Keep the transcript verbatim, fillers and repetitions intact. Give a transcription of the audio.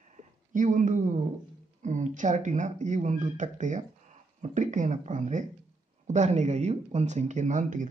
ಈ ಒಂದು ಚಾರ್ಟಿನ, ಈ ಒಂದು ತಖ್ತೆಯ ಟ್ರಿಕ್ ಏನಪ್ಪ ಅಂದರೆ, ಉದಾಹರಣೆಗಾಗಿ ಒಂದು ಸಂಖ್ಯೆ ನಾನು ತೆಗೆದು.